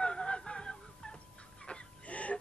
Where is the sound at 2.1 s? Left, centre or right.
Left.